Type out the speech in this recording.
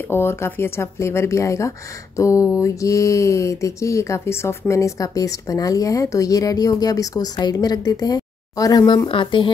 और काफ़ी अच्छा फ्लेवर भी आएगा। तो ये देखिए, ये काफ़ी सॉफ्ट मैंने इसका पेस्ट बना लिया है। तो ये रेडी हो गया। अब इसको साइड में रख देते हैं और हम आते हैं।